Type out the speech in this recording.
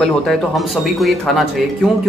होता है, तो हम सभी को ये खाना चाहिए। क्यों?